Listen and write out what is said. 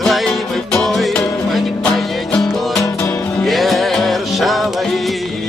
Твоим и пойма не поедет в город Ершалаим.